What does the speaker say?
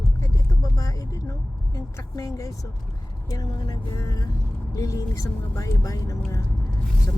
Kahit ito babae din, no? Yung truck na yun, guys, oh. Yan ang mga naglilinis sa mga bahay-bahay ng mga sa